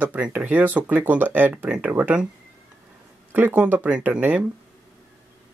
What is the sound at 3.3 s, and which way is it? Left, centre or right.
Speech, centre.